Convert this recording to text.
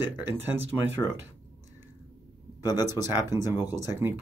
And tensed my throat. But that's what happens in vocal technique.